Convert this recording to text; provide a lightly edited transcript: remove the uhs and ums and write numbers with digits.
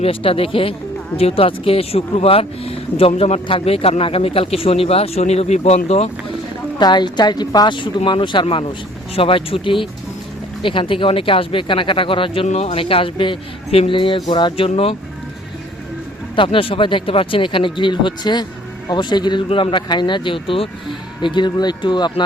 পরিবেশটা দেখে, যেহেতু আজকে শুক্রবার জমজমাট থাকবে, কারণ আগামীকালকে শনিবার, শনি রবি বন্ধ, তাই চারটি পাশ শুধু মানুষ আর মানুষ, সবাই ছুটি। এখান থেকে অনেকে আসবে কেনাকাটা করার জন্য, অনেকে আসবে ফ্যামিলি নিয়ে ঘোরার জন্য। তো আপনারা সবাই দেখতে পাচ্ছেন এখানে গ্রিল হচ্ছে। অবশ্যই গ্রিলগুলো আমরা খাই না, যেহেতু এই গ্রিলগুলো একটু আপনার।